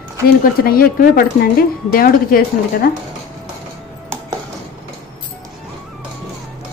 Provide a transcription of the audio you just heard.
దీనికి కొంచెం నెయ్యి ఎక్కువే పడుతుందండి, దేవుడికి చేసింది కదా.